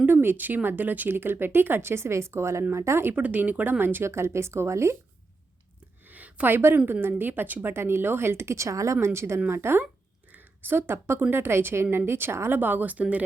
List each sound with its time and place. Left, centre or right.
0.0 s speech: right
3.2 s speech: right
4.0 s speech: right
6.1 s a sound: right
6.5 s speech: right
7.7 s speech: right
9.5 s speech: right
12.5 s speech: right